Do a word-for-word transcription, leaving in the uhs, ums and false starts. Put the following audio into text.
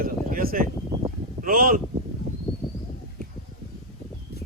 ঠিক আছে, রোল।